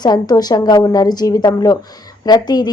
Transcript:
సంతోషంగా ఉన్నారు జీవితంలో. ప్రతిదీ.